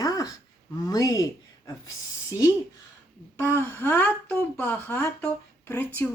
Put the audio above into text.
Ми всі багато-багато працювали.